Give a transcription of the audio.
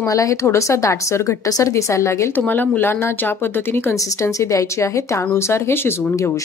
तुम्हाला हे थोडंसं दाटसर घट्टसर दिसायला लागेल. तुम्हाला मुलांना ज्या पद्धतीने कन्सिस्टन्सी द्यायची आहे त्यानुसार हे शिजवून घेऊ.